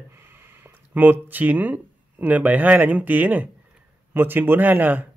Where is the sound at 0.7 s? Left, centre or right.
Right.